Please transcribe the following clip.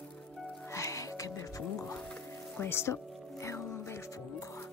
Che bel fungo. Questo è un bel fungo.